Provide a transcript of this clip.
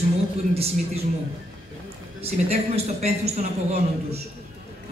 Του αντισημιτισμού. Συμμετέχουμε στο πένθος των απογόνων τους.